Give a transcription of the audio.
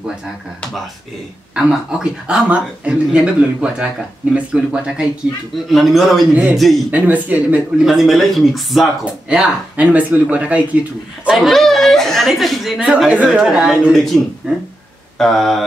Ulikuwa taka. Bas, eh. Ama okay, ama niambie vile ulikuwa taka. Nimesikia ulikuwa taka hii kitu. Na nimeona wewe ni DJ. Na nimesikia Na nimelike mix zako. Yeah, na nimesikia ulikuwa taka hii kitu. Anaitwa DJ nani? Anaitwa Maino the King. Eh?